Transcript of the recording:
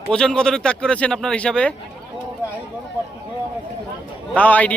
ওজন কতটুকু তাক করেছেন আপনার হিসাবে? তাও আইডিয়া।